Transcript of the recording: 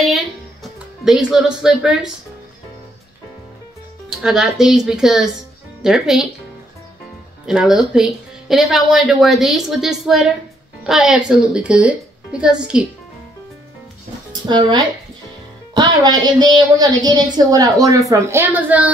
These little slippers, I got these because they're pink and I love pink. And if I wanted to wear these with this sweater, I absolutely could because it's cute. All right. All right, and then we're going to get into what I ordered from Amazon.